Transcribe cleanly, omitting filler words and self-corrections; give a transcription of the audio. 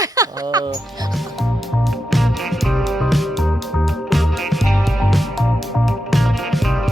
เออ